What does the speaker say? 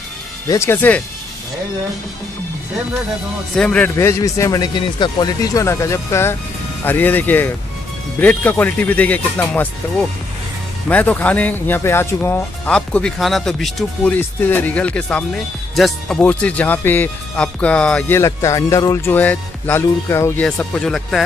Veg कैसे? Same rate है दोनों। Same rate, veg भी सेम है, लेकिन इसका क्वालिटी जो है ना गजब का है। और ये देखिए ब्रेड का क्वालिटी भी देखिए कितना मस्त है। वो मैं तो खाने यहाँ पे आ चुका हूँ, आपको भी खाना तो बिष्टुपुर स्थित रीगल के सामने जस्ट अपोजिट, जहाँ पे आपका ये लगता है अंडा रोल जो है, लालू का हो गया, सबको जो लगता है।